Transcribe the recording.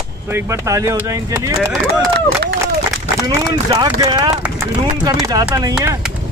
तो एक बार तालियां हो जाए इनके लिए। जुनून जाग गया, जुनून कभी जाता नहीं है।